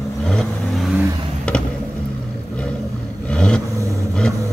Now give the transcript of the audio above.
(no speech)